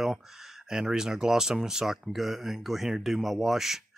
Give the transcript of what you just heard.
And the reason I glossed them is so I can go ahead and do my wash.